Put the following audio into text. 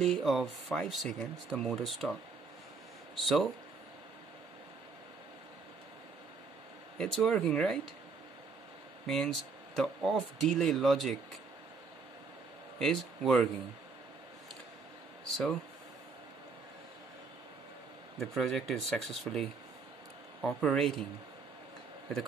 Of 5 seconds, the motor stopped. So it's working, right? Means the off delay logic is working. So the project is successfully operating with a